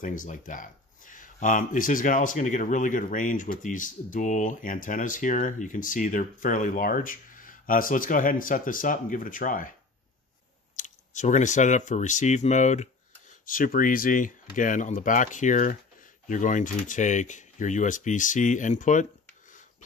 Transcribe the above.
Things like that. This is also going to get a really good range with these dual antennas here. You can see they're fairly large. So let's go ahead and set this up and give it a try. So we're going to set it up for receive mode. Super easy. Again, on the back here, you're going to take your USB-C input,